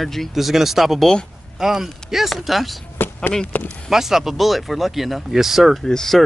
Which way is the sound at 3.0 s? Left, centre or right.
Left.